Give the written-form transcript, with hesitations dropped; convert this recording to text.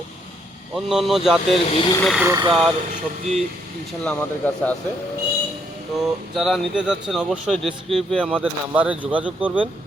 অন্য অন্য জাতের বিভিন্ন প্রকার সবজি ইনশাল্লাহ আমাদের কাছে আছে। তো যারা নিতে যাচ্ছেন অবশ্যই ডিসক্রিপশনে আমাদের নাম্বারে যোগাযোগ করবেন।